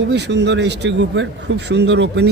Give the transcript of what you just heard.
খুবই সুন্দর এইচটি গ্রুপের খুব সুন্দর ওপেনিং।